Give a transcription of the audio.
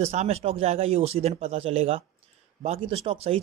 दिशा में स्टॉक जाएगा ये उसी दिन पता चलेगा। बाकी तो स्टॉक सही।